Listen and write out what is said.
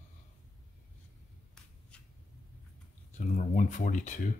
So number 142.